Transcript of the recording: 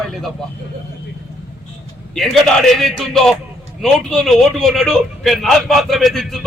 లేదబ్బా. వెంకటాడు ఏదైతుందో నోటుతో ఓటు కొన్నాడు, కానీ నాకు మాత్రం ఏదైతుందో.